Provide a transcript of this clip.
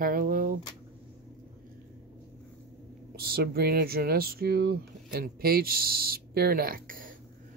Parallel. Sabrina Ionescu and Paige Spiranac.